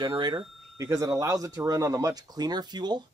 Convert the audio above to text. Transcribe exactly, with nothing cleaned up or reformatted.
Generator because it allows it to run on a much cleaner fuel.